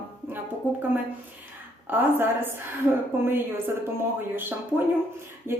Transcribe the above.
покупками. А зараз помию за допомогою шампуню.